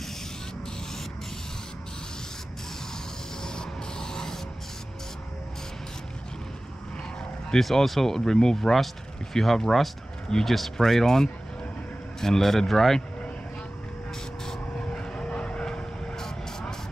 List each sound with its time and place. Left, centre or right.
3.4 s spray: left
7.5 s speech: centre
8.5 s speech: centre
14.8 s vehicle: left
15.6 s vehicle: left